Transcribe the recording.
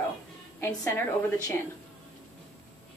And centered over the chin.